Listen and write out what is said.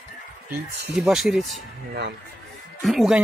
Пить. Дебоширить. Да. Угонять.